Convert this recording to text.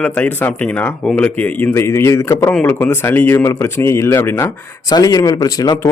தயிர் சாப்பிட்டீங்கன்னா உங்களுக்கு இதுக்கப்புறம் உங்களுக்கு வந்து சளி இருமல் பிரச்சனையே இல்லை அப்படின்னா சளி இருமல் பிரச்சனைலாம்.